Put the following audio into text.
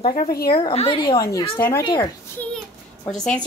Back over here. I'm videoing you. Stand right there. We're just answering.